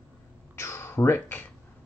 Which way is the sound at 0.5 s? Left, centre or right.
Left.